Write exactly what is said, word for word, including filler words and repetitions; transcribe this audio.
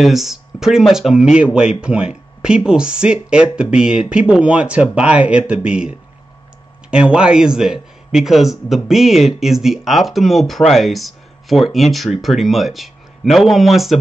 Is pretty much a midway point. People sit at the bid. People want to buy at the bid. And why is that? Because the bid is the optimal price for entry, pretty much. No one wants to